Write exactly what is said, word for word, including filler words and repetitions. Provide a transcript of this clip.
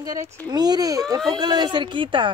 Mire, enfócalo de cerquita.